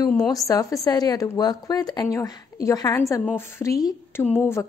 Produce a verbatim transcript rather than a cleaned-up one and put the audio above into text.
More surface area to work with, and your, your hands are more free to move.